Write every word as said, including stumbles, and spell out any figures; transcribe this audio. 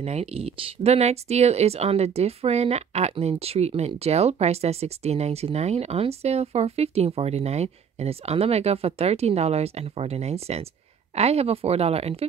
Each. The next deal is on the Differin Acne Treatment Gel, priced at sixteen ninety-nine, on sale for fifteen forty-nine, and it's on the Mega for thirteen dollars and forty-nine cents. I have a four dollars and fifty.